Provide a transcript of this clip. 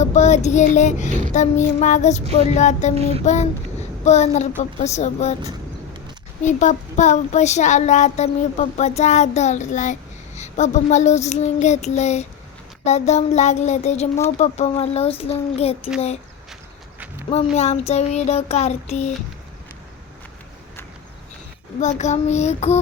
पळत गेले तर मी मागच पडलो. आता मी पण पळणार पप्पासोबत. मी पप्पा पशी आलो. आता मी पप्पाचा हात धरलाय. पप्पा मला उचलून घेतलंय. मला दम लागलाय, त्याच्यामुळं पप्पा मला उचलून घेतलंय. मम्मी आमचा व्हिडिओ काढती. बघा, मी खूप.